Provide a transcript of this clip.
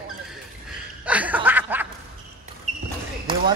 They want.